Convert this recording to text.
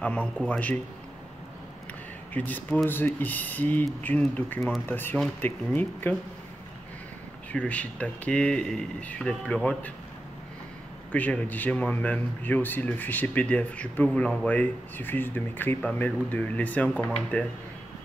À m'encourager. Je dispose ici d'une documentation technique sur le shiitake et sur les pleurotes que j'ai rédigé moi-même. J'ai aussi le fichier PDF, je peux vous l'envoyer. Il suffit juste de m'écrire par mail ou de laisser un commentaire.